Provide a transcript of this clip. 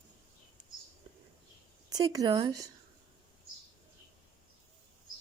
Tekrar.